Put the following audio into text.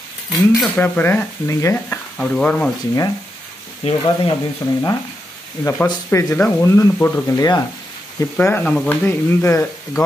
இந்த பேப்பரை நீங்கள் அப்படி ஓரமாக வச்சிங்க. இப்போ பார்த்தீங்க அப்படின்னு சொன்னீங்கன்னா இந்த ஃபஸ்ட் பேஜில் 1ன்னு போட்டிருக்கோம் இல்லையா? இப்போ நமக்கு வந்து இந்த